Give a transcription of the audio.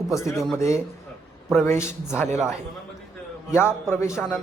उपस्थितीमध्ये प्रवेश झालेला आहे. या प्रवेशानंतर.